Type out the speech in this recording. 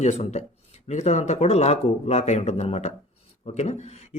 చేసి ఉంటాయి, మిగతాదంతా కూడా లాక్ అయి ఉంటుంది అనమాట. ఓకేనా.